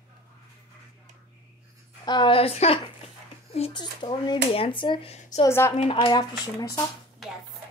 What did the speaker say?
You just told me the answer, so does that mean I have to shoot myself? Yes.